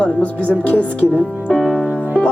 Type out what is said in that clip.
Bizim Keskin'in.